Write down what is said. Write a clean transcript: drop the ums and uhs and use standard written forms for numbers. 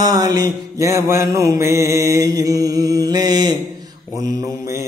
எவனுமே இல்லே, ஒன்னுமே.